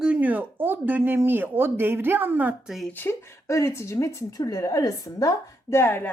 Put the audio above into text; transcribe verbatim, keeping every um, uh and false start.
Günü, o dönemi, o devri anlattığı için öğretici metin türleri arasında değerlendirilir.